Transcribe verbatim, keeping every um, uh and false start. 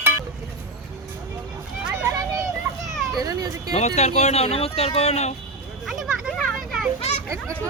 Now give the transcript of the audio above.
নমস্কার করে নাও, নমস্কার করে নাও।